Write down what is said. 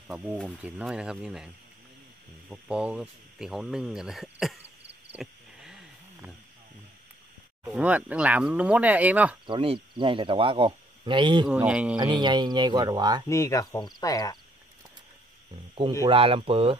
ปลาบูผมจินน้อยนะครับนี่นะ ปอก็ตีเขานึ่งกันนะ นวดตั้งหลามมดเนี่ยเองเนาะ ตัวนี้ใหญ่เลยแต่ว่าก็ ใหญ่ เออ ใหญ่ อันนี้ใหญ่ ใหญ่กว่าแต่ว่า นี่ก็ของแต๊อะ กุ้งกุลาลำเปอ